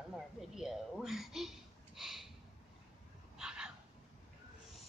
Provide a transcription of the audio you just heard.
One more video.